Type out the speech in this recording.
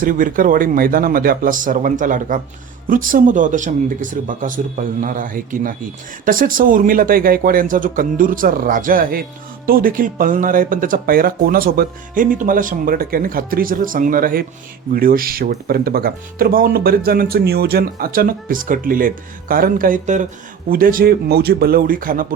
श्री विरकरवाडी मैदानामध्ये आपला सर्वांचा लाडका रुत्सम द्वादश केसरी बकासूर पळणार आहे की नाही? तसेच सौ उर्मिलाताई गायकवाड यांचा जो कंदूरचा राजा आहे तो देखील पळणार आहे, पण त्याचा पैरा कोणासोबत हे मी तुम्हाला 100% खात्रीशीर सांगणार आहे. व्हिडिओ शेवटपर्यंत बघा. तर भावांनो, बरेच जणांचं नियोजन अचानक फिसकटलेले आहेत. कारण काय तर उद्याचे मौजे बलवडी खानापूर.